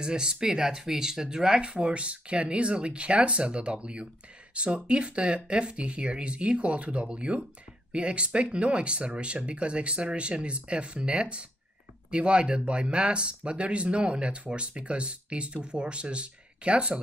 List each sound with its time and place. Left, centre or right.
0.0 s speech: centre